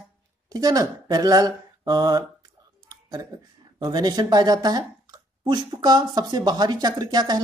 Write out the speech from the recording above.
ठीक है ना, पैरेलल वेनेशन पाया जाता है। पुष्प का सबसे बाहरी चक्र क्या कहलाता?